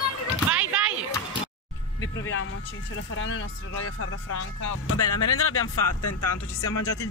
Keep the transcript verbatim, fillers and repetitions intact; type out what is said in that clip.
Vai, vai! Riproviamoci, ce la faranno i nostri eroi a farla franca. Vabbè, la merenda l'abbiamo fatta intanto, ci siamo mangiati il